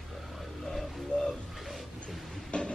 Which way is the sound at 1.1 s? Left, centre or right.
Left.